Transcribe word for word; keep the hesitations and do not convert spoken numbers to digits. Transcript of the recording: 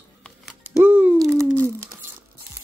Woo!